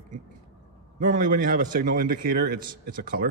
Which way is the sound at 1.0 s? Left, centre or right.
Right.